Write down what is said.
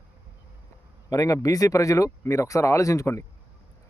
మరి ఇంకా బీసీ ప్రజలు మీరు ఒకసారి ఆలోచించుకోండి.